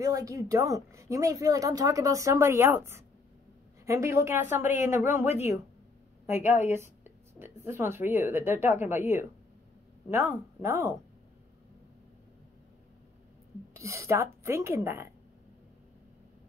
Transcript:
Feel like you don't. You may feel like I'm talking about somebody else and be looking at somebody in the room with you. Like, oh, yes, this one's for you. They're talking about you. No, no. Stop thinking that.